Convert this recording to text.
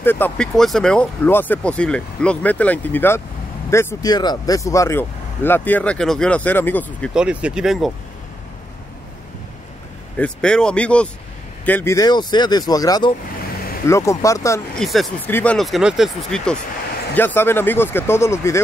Tampico SMO lo hace posible, los mete en la intimidad de su tierra, de su barrio, la tierra que nos vio nacer, amigos suscriptores, y aquí vengo. Espero, amigos, que el video sea de su agrado, lo compartan y se suscriban los que no estén suscritos. Ya saben, amigos, que todos los videos